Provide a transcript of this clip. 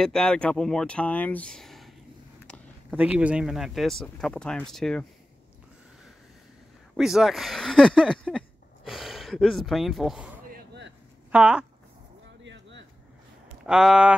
Hit that a couple more times. I think he was aiming at this a couple times too. We suck. This is painful. Huh?